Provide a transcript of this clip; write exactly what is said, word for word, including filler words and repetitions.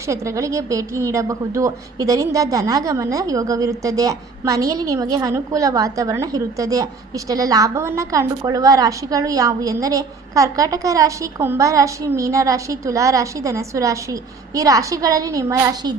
ಕ್ಷೇತ್ರಗಳಿಗೆ ಭೇಟಿ ನೀಡಬಹುದು. ಇದರಿಂದ ಧನಾಗಮನ ಯೋಗವಿರುತ್ತದೆ. ಮನೆಯಲ್ಲಿ ನಿಮಗೆ ಅನುಕೂಲ ವಾತಾವರಣ ಇರುತ್ತದೆ. ಇಷ್ಟೆಲ್ಲ ಲಾಭವನ್ನು ಕಂಡುಕೊಳ್ಳುವ ರಾಶಿಗಳು ಯಾವುವು ಎಂದರೆ ಕರ್ಕಾಟಕ ರಾಶಿ, ಕುಂಭ ರಾಶಿ, ಮೀನ ರಾಶಿ, ತುಲಾ ರಾಶಿ, ಧನಸ್ಸು ರಾಶಿ. ಈ ರಾಶಿಗಳಲ್ಲಿ ನಿಮ್ಮ ರಾಶಿ.